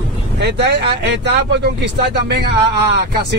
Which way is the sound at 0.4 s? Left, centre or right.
Right.